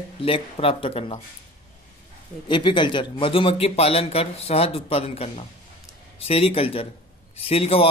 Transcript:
Lake प्राप्त करना। Apiculture, मधुमक्खी पालन कर शहद उत्पादन करना। Sericulture, silk.